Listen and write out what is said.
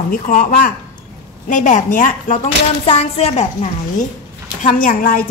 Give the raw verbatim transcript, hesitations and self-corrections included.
วิเคราะห์ว่า ในแบบนี้เราต้องเริ่มสร้างเสื้อแบบไหน ทำอย่างไร